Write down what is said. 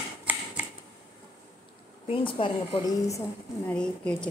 Beans பாருங்கள், பொடிசாக நறுக்கி வச்சு.